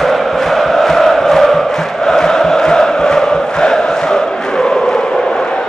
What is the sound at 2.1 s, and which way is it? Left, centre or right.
Chant, centre.